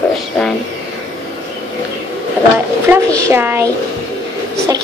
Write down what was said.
First one, I got Fluttershy. Second.